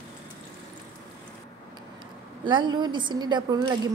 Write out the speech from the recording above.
Lalu di sini Dapur lagi.